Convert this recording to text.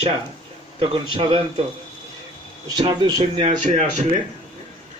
তখন সাধারণত সাধু সন্ন্যাসী আসলেন।